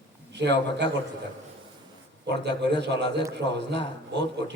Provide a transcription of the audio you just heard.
সে অপেক্ষা করতে থাকে। পর্দা করে চলা যায় সহজ না, বহুত কঠিন।